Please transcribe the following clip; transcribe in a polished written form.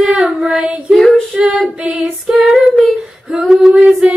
Damn right, you should be scared of me. Who is it?